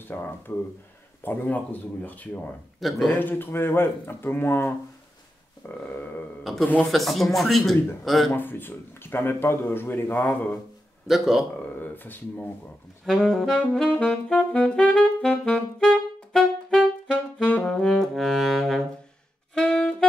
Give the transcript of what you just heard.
C'était un peu, probablement à cause de l'ouverture. Ouais. D'accord. Mais je l'ai trouvé, ouais, un peu moins. Un peu moins facile, Un peu moins fluide. Ouais. Un peu moins fluide, ce qui permet pas de jouer les graves. D'accord. Facilement, quoi.